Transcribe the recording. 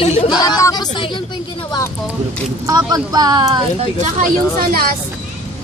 Makatapos na yun po yung ginawa ko. Makapagpa... Tsaka yung sa last,